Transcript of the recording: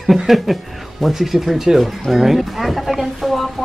163.2. All right. Back up against the wall.